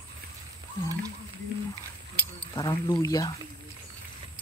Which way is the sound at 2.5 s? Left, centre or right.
Centre.